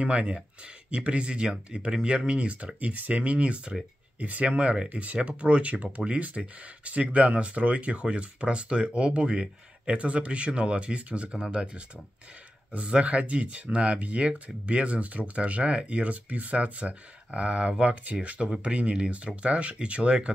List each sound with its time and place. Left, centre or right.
0.0 s speech: right